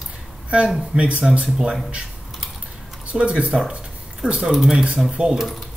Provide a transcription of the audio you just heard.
and make some simple language. So let's get started. First I will make some folder.